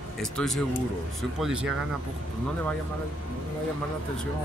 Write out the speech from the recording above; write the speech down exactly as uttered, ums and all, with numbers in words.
Estoy seguro, si un policía gana poco, pues no le va a llamar, no le va a llamar la atención.